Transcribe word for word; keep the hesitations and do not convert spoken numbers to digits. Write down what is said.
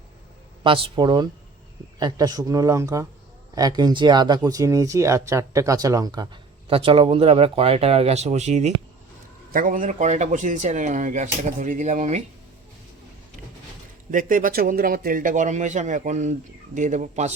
পাঁচফোড়ন, একটা শুকনো লঙ্কা, এক ইঞ্চি আদা কুচিয়ে নিয়েছি আর চারটে কাঁচা লঙ্কা। তা চলো বন্ধুরা, এবার কড়াইটা গ্যাসে বসিয়ে দিই। দেখো বন্ধুরা, কড়াইটা বসিয়ে দিয়েছি, আর গ্যাসটাকে ধরিয়ে দিলাম আমি। দেখতেই পাচ্ছ বন্ধুরা, আমার তেলটা গরম হয়েছে। আমি এখন দিয়ে দেবো পাঁচ।